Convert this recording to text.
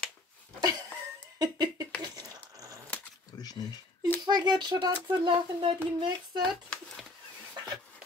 Ich nicht. Ich fange jetzt schon an zu lachen, Nadine, merkst du das?